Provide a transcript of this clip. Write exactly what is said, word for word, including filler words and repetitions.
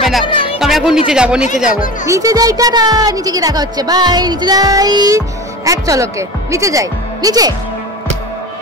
না। তো আমরা এখন নিচে যাবো, নিচে যাবো, নিচে যাই, টাটা। নিচে গিয়ে দেখা হচ্ছে, বাই। নিচে যাই, এক চলকে নিচে যাই, নিচে।